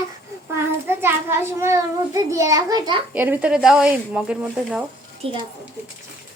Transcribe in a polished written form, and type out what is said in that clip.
পাঁচটা চা খাওয়ার সময় ওর মধ্যে দিয়ে রাখো এটা। এর ভিতরে দাও, এই মগের মধ্যে দাও। ঠিক আছে, দিচ্ছি।